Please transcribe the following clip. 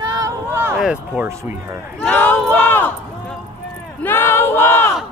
No wall! This poor sweetheart. No wall! No wall!